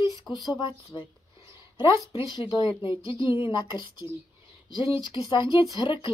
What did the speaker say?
Skúsovať svet. Raz prišli do jednej dediny na krstiny. Ženičky sa hneď zhrkli.